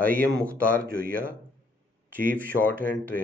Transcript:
I am Mukhtar Joiya, Chief Shorthand Trainer.